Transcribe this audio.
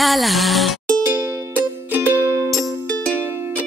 La.